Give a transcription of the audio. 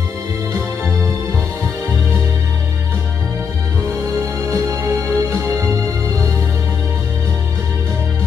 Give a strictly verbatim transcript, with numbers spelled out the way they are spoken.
(no speech)